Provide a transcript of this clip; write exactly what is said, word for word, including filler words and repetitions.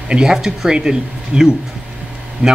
And you have to create a loop.